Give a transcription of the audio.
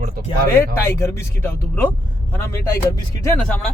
ત્યારે tiger biscuit આવતું bro, અને અમે ટાઈગર બિસ્કિટ છે ને સામણા.